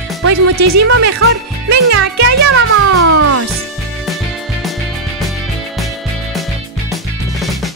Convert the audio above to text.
Pues muchísimo mejor. ¡Venga, que allá vamos!